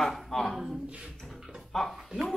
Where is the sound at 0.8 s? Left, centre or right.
Right.